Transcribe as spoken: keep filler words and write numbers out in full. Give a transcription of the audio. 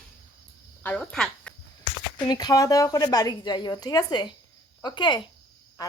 আরও থাক। তুমি খাওয়া দাওয়া করে বাড়ি যাইও, ঠিক আছে? ওকে। আর।